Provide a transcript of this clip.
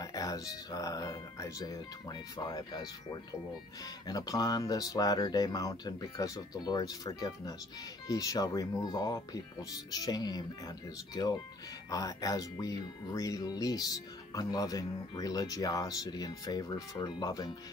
As Isaiah 25 has foretold. And upon this latter-day mountain, because of the Lord's forgiveness, he shall remove all people's shame and his guilt, as we release unloving religiosity in favor for loving